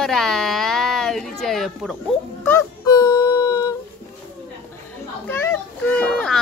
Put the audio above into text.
우리 지아 예뻐라. 오, 까꾸. 까꾸.